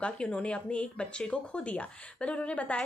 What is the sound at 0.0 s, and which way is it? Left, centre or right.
Speech, left.